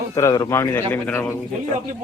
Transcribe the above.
70,000 रुपये मागणी झाली मित्रांनो, बघू शकता.